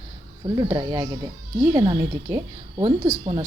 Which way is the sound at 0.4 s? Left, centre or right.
Centre.